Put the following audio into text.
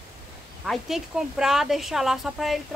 Aí tem que comprar, deixar lá só pra ele.